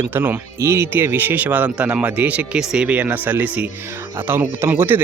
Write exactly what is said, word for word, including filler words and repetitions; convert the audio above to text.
ಅಂತಲೂ ಈ ರೀತಿಯ ವಿಶೇಷವಾದಂಥ ನಮ್ಮ ದೇಶಕ್ಕೆ ಸೇವೆಯನ್ನು ಸಲ್ಲಿಸಿ, ತಾವು ತಮ್ಗೆ ಗೊತ್ತಿದೆ.